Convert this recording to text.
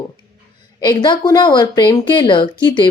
एकदा कुणावर प्रेम केलं की ते.